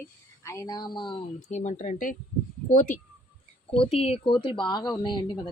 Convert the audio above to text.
అయినా మా ఏమంటారంటే కోతులు బాగా ఉన్నాయండి మా దగ్గర.